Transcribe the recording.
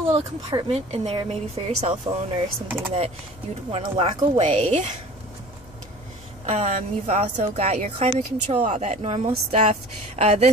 Little compartment in there, maybe for your cell phone or something that you'd want to lock away. You've also got your climate control, all that normal stuff.